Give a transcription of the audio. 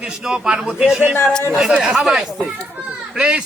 কৃষ্ণ, পার্বতী, শিব, সবাই প্লিজ।